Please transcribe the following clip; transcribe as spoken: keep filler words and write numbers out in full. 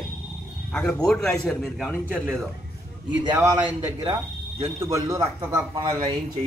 అక్కడ బోర్డు రాశారు, మీరు గమనించారు లేదో, ఈ దేవాలయం దగ్గర జంతు బళ్ళు రక్త తర్పణాలు ఏం చేయ.